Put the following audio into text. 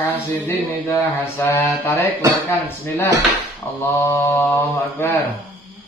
Hasidin idza hasad. Tarik, keluarkan. Bismillah. Allahu Akbar.